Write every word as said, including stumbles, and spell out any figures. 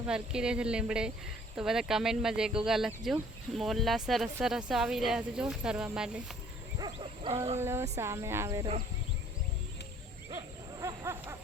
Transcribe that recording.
ફરકી રહે છે લીમડે. તો બધા કમેન્ટમાં જય ગોગા લખજો. મોરલા સરસ સરસ આવી રહ્યા છે જો ફરવા માટે. ઓલો સામે આવેરો.